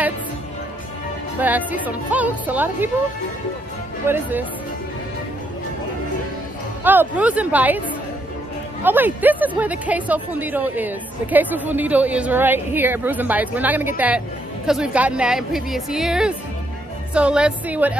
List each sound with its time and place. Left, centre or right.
1.4 s speech: centre
4.1 s speech: centre
6.8 s speech: centre
8.8 s speech: centre